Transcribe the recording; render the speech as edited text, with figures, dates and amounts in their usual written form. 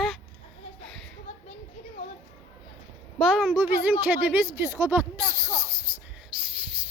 Arkadaşlar, psikopat benim kedim olur. Bakın, bu bizim kedimiz psikopat.